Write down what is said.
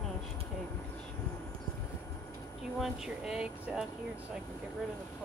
Oh, she came. Do you want your eggs out here so I can get rid of the